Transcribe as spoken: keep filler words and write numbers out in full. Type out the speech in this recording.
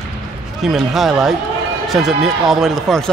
Human highlight. Sends it all the way to the far side.